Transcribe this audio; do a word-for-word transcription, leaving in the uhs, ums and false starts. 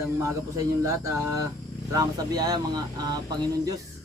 Magandang umaga po sa inyong lahat. Ah, salamat sa biyaya mga ah, Panginoon Diyos.